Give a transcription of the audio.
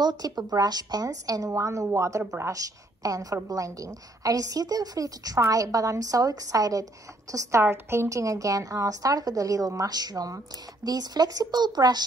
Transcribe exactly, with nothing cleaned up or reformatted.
Tip brush pens and one water brush pen for blending. I received them free to try, but I'm so excited to start painting again. I'll start with a little mushroom. These flexible brush